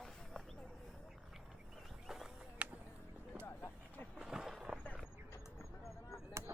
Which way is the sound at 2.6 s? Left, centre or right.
Right.